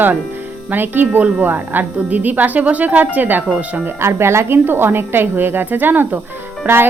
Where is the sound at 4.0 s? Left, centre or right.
Right.